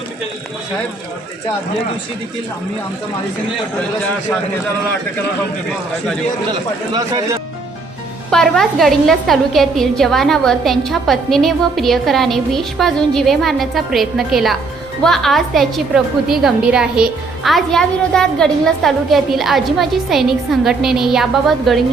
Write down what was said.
साहेब, त्याच्या आदल्या दिवशी देखील आम्ही आमचा माजी सैनिक पाठवलेला. त्याच्या साथीदाराला अटक करायला सांगतो मी. काय काळजी करू नका. परवाच गडहिंग्लज तालुक्यातील जवानावर त्यांच्या पत्नीने व प्रियकराने विष पाजून जीवे मारण्याचा प्रयत्न केला व आज त्याची प्रकृती गंभीर आहे. आज या विरोधात गडहिंग्लज तालुक्यातील आजी माजी सैनिक संघटनेने याबाबत गडहिंग्लज.